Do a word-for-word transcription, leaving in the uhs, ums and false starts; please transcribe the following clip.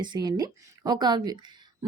చేసేయండి. ఒక.